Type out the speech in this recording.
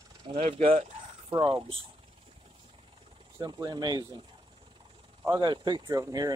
And I've got frogs. Simply amazing. I got a picture of them here.